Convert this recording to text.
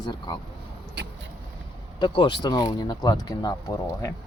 Дзеркал. Також встановлені накладки на пороги.